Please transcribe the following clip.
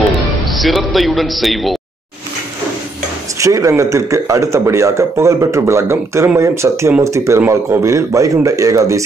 சிரத்தையுடன் செய்வோம். ஸ்ரீரங்கத்திற்கு அடுத்தபடியாக புகழ்பெற்று விளங்கும் திருமயம் சத்தியமூர்த்தி பெருமாள் கோவிலில் வைகுண்ட ஏகாதசி.